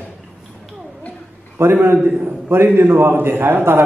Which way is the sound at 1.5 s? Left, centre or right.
Right.